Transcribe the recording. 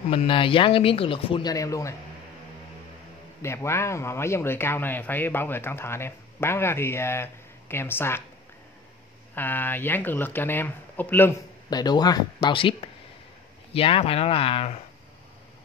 Mình dán cái miếng cường lực full cho anh em luôn này. Đẹp quá, mà máy dòng đời cao này phải bảo vệ cẩn thận anh em. Bán ra thì kèm sạc, dán cường lực cho anh em, ốp lưng đầy đủ ha, bao ship. Giá phải nói là.